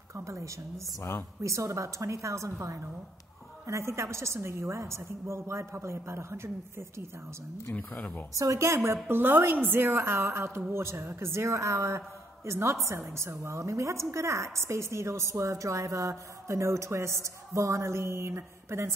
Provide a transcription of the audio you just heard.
Compilations. Wow. We sold about 20,000 vinyl. And I think that was just in the US. I think worldwide, probably about 150,000. Incredible. So again, we're blowing Zero Hour out the water because Zero Hour is not selling so well. I mean, we had some good acts, Space Needle, Swerve Driver, The No Twist, Von Aline, but then